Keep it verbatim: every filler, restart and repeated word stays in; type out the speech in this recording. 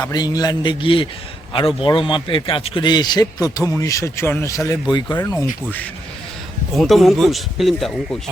তারপরে ইংল্যান্ডে গিয়ে আরও বড় মাপের কাজ করে এসে প্রথম উনিশশো চুয়ান্ন সালে বই করেন অঙ্কুশ। প্রথম অঙ্কুশ ফিল্মটা, অঙ্কুশ।